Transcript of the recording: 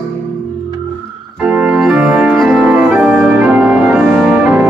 (no speech)